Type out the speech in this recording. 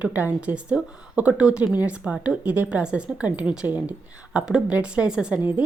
Turn చేస్తూ ఒక 2-3 minutes పాటు ఇదే ప్రాసెస్ను కంటిన్యూ చేయండి. అప్పుడు బ్రెడ్ స్లైసెస్ అనేది